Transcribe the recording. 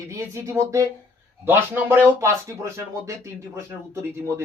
দিয়েছি ইতিমধ্যে। 10 নম্বরেও 5টি প্রশ্নের মধ্যে 3টি প্রশ্নের উত্তর ইতিমধ্যে।